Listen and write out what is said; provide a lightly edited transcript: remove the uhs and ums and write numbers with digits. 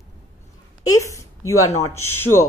If you are not sure.